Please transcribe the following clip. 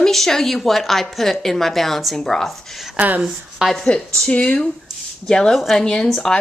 Let me show you what I put in my balancing broth. I put 2 yellow onions. I